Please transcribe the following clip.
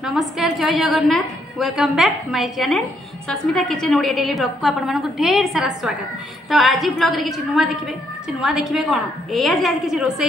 ନମସ୍କାର, ଜୟ Jagannath. Welcome back my channel Sasmita Kitchen Odia daily ବ୍ଲଗ୍କୁ ଆପଣମାନଙ୍କୁ ଢେର ସାରା ସ୍ୱାଗତ। ତ ଆଜି ବ୍ଲଗ୍ରେ କିଛି ନୂଆ ଦେଖିବେ। କିଛି ନୂଆ ଦେଖିବେ କ'ଣ? ଏଇଆ ଯେ ଆଜି କିଛି ରୋଷେଇ।